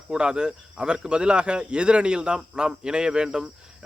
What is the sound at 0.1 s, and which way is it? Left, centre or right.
Speech, centre.